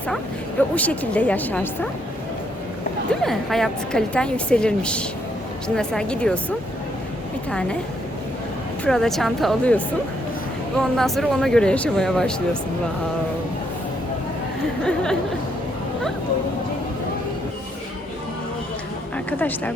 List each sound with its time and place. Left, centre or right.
0.8 s a woman's voice: centre
3.1 s a woman's voice: centre
8.8 s a woman's voice: centre
19.1 s a woman's voice: centre